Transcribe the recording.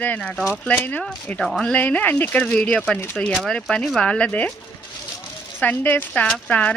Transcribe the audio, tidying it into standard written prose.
అటు ఆఫ్లైన్, ఇటు online and ఇక్కడ వీడియో పని. సో ఎవరి పని వాళ్ళదే. సండే స్టాఫ్ రారు.